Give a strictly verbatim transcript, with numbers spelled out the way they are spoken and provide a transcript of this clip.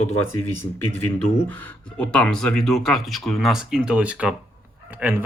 двадцять вісім під Windows. Отам за відеокарточкою у нас інтелівська N V.